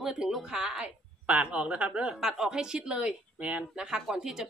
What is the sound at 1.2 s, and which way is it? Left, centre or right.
Speech, right.